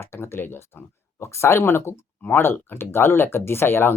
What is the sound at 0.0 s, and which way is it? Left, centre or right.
Speech, left.